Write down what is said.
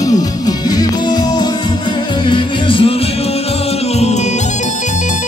I moj me ne žalio ranu.